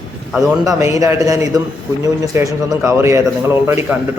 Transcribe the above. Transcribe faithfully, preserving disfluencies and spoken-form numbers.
അതുകൊണ്ടാണ് മെയിനായിട്ട് ഞാൻ ഇതും കുഞ്ഞു കുഞ്ഞു സ്റ്റേഷൻസ് ഒന്നും കവർ ചെയ്യാത്തത്. നിങ്ങൾ ഓൾറെഡി കണ്ടിട്ടുണ്ട്.